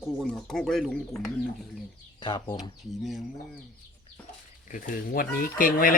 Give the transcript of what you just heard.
คู่กันดอกเขาก็เลยหลงกลมันนั่นเลย ครับผม สีแมงเอ้ย ก็คืองวดนี้เก่งไว้